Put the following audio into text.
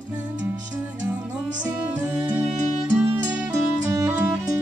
Människa jag någonsin mött.